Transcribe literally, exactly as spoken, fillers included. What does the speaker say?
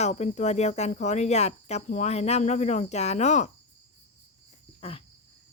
เป็นตัวเดียวกันขออนุญาตกลับหัวให้น้ำเนาะพี่น้องจ๋าเนาะ อ่ะ